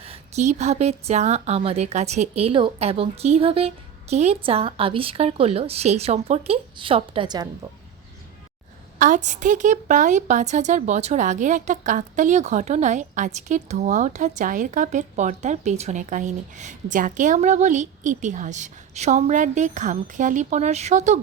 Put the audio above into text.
কিভাবে চা আমাদের কাছে এলো এবং কিভাবে কে চা আবিষ্কার করলো সেই সম্পর্কে সবটা জানবো। আজ থেকে প্রায় 5000 বছর আগের একটা কাকতালীয় ঘটনায় আজকের ধোঁয়া ওঠা চায়ের কাপের পর্দার পেছনে কাহিনী, যাকে আমরা বলি ইতিহাস। সম্রাটদের খামখেয়ালিপনার শত।